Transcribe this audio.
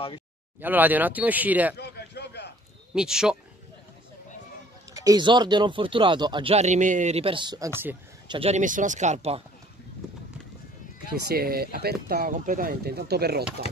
E allora deve un attimo uscire Miccio. Esordio non fortunato, ha già riperso, anzi, ci ha già rimesso la scarpa che si è aperta completamente, intanto Perrotta.